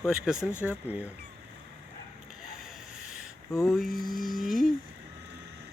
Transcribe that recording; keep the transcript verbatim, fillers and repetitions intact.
Başkasını şey yapmıyor. Oy.